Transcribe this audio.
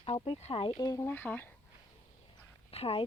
เอาไปขายเองนะคะ ขาย